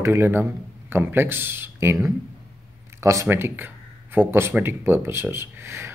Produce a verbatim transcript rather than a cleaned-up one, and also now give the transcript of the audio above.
Botulinum complex in cosmetic for cosmetic purposes.